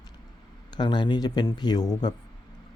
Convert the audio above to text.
ข้างในนี่จะเป็นผิวแบบ